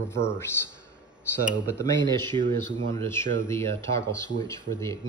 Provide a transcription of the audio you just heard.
Reverse. So, but the main issue is we wanted to show the toggle switch for the ignition.